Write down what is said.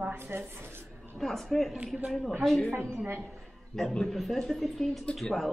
Glasses. That's great, thank you very much. How are you finding it? We preferred the 15 to the 12.